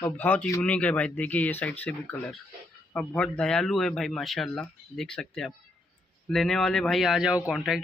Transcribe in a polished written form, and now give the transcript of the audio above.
और बहुत यूनिक है भाई। देखिए ये साइड से भी कलर, और बहुत दयालु है भाई माशाल्लाह। देख सकते हैं आप। लेने वाले भाई आ जाओ, कॉन्टैक्ट।